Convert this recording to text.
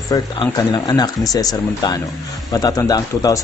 Ang kanilang anak ni Cesar Montano. Matatanda ang